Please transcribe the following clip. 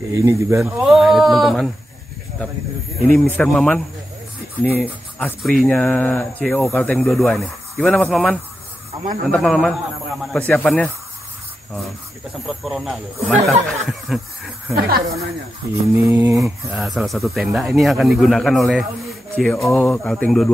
Ini juga, nah ini teman-teman. Ini Mr. Maman. Ini asprinya CEO Kalteng 22 ini. Gimana Mas Maman? Aman. Mantap Mas Maman. Persiapannya? Oh. Kita semprot corona loh. Mantap. Ini salah satu tenda ini akan digunakan oleh CEO Kalteng 22.